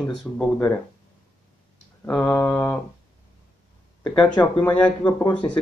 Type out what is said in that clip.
Да се отблагодаря. Така че ако има някакви въпроси, не се